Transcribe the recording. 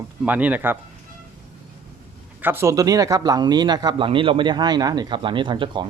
มานี่นะครับ ครับส่วนตัวนี้นะครับหลังนี้นะครับหลังนี้เราไม่ได้ให้นะนี่ครับหลังนี้ทางเจ้าของ